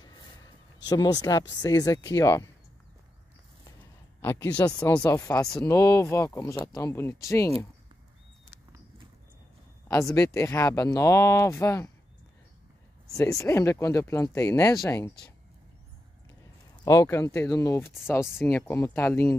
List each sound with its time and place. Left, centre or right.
0.7 s speech: centre
4.2 s speech: centre
9.8 s speech: centre
13.1 s speech: centre
16.8 s speech: centre